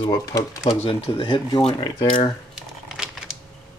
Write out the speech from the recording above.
What plugs into the hip joint right there.